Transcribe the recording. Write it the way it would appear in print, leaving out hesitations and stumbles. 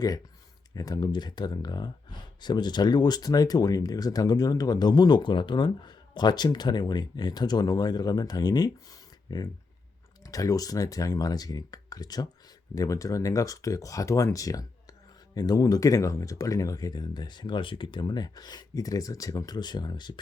담금질 했다든가. 세 번째, 잔류 오스테나이트의 원인입니다. 이것은 담금질 온도가 너무 높거나 또는 과침탄의 원인. 탄소가 너무 많이 들어가면 당연히 잔류 오스테나이트 양이 많아지니까 그렇죠. 네 번째로 냉각 속도의 과도한 지연. 너무 늦게 냉각한 거죠. 빨리 냉각해야 되는데 생각할 수 있기 때문에 이들에서 재검토를 수행하는 것이.